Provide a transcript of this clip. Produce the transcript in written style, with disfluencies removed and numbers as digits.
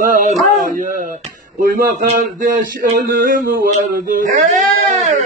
Uyma kardeş, ölüm vardır. Hey!